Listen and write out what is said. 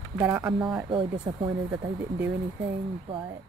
But I'm not really disappointed that they didn't do anything, but.